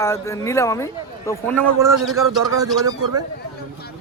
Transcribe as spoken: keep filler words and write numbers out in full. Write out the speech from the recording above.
নিলাম আমি। তো ফোন নাম্বার বলে দাও, যদি কারো দরকার হয় যোগাযোগ করবে।